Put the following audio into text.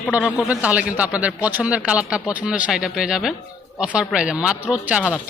Order করবেন, তাহলে কিন্তু আপনাদের পছন্দের কালারটা, পছন্দের শাড়িটা পেয়ে যাবেন অফার প্রাইসে মাত্র 4000।